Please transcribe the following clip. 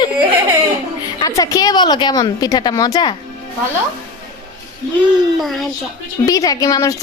আচ্ছা খেয়ে বলো কেমন পিঠাটা, মজা? ভালো। পিঠা কি মানুষ?